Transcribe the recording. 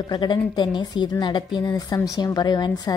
പ്രകടനം തന്നെ സീത നടത്തിയെന്ന് നിസ്സംശയം പറയുവാൻ സാധിക്കും.